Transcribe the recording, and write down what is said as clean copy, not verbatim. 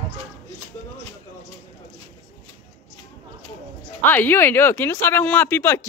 Aí, Wendel, quem não sabe arrumar a pipa aqui?